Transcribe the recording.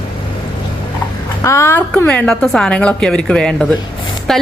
ആർക്കും വേണ്ടാത്ത സാധനങ്ങളൊക്കെ അവർക്ക് വേണ്ടത്.